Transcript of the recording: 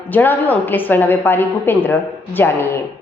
જણાવ્યું અંકલેશ્વરના વેપારી ભૂપેન્દ્ર જાનીએ.